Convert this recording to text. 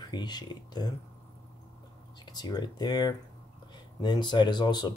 Appreciate them. As you can see right there. And the inside is also